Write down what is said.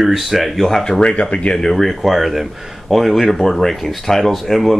Reset. You'll have to rank up again to reacquire them. Only leaderboard rankings, titles, emblems,